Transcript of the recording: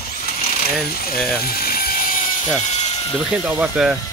En ja, er begint al wat.